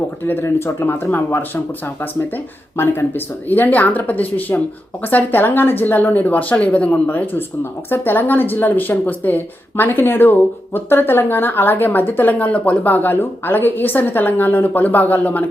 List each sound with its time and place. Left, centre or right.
0.4 s speech: left